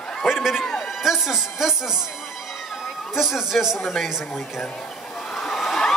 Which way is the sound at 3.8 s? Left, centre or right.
Centre.